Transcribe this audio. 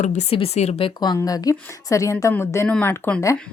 ಬಿಸಿ ಬಿಸಿ ಇರಬೇಕು, ಹಂಗಾಗಿ ಸರಿ ಅಂತ ಮುದ್ದೆನೂ ಮಾಡಿಕೊಂಡೆ.